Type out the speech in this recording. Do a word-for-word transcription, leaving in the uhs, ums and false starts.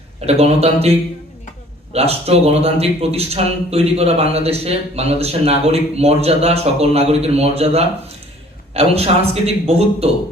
একটা গণতান্ত্রিক রাষ্ট্র, গণতান্ত্রিক প্রতিষ্ঠান তৈরি করা বাংলাদেশে, বাংলাদেশের নাগরিক মর্যাদা, সকল নাগরিকের মর্যাদা এবং সাংস্কৃতিক বহুত্ব।